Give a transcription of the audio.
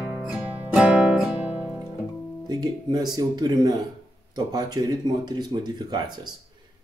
Taigi mes jau turime to pačio ritmo tris modifikacijas.